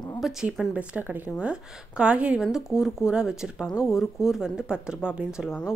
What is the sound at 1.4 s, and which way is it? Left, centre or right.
Speech, centre.